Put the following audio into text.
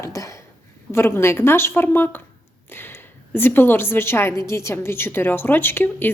Виробник наш Фармак. Зіпелор звичайний дітям від 4 років і